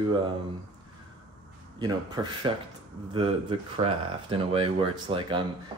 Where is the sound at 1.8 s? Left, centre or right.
Centre.